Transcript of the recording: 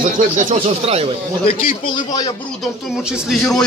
Для чого це устраювати? Який поливає брудом, в тому числі героя.